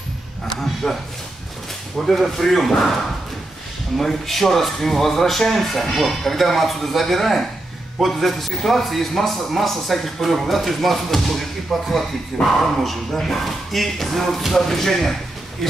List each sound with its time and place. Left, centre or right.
0.8 s speech: centre
2.0 s speech: centre
4.0 s speech: centre